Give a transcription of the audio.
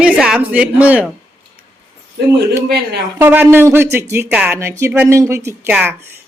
มี 30 มื้อ ลืมมื้อลืมเว็นแล้ว เพราะว่า 1 พฤศจิกาน่ะ คิดว่า 1 พฤศจิกา